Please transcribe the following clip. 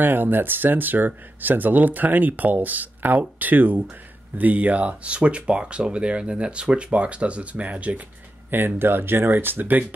That sensor sends a little tiny pulse out to the switch box over there, and then that switch box does its magic and generates the big